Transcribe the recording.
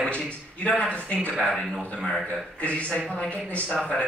Which is, you don't have to think about it in North America, because you say, well, I get this stuff at a